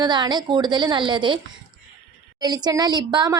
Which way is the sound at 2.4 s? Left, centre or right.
Centre.